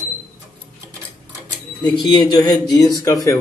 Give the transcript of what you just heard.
देखिए जो है जीन्स का।